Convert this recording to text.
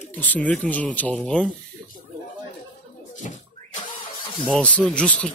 92 жылы чыгарылган. Баасы 140.